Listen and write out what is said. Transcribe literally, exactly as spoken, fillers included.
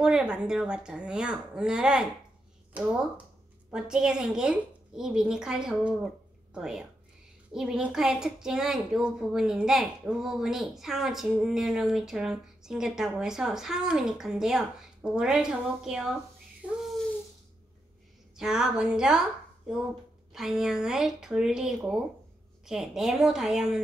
를 만들어 봤잖아요. 오늘은 요 멋지게 생긴 이 미니카를 접어볼 거예요. 이 미니카의 특징은 요 부분인데 요 부분이 상어 지느러미처럼 생겼다고 해서 상어 미니카인데요. 요거를 접어볼게요. 자, 먼저 요 방향을 돌리고 이렇게 네모 다이아몬드.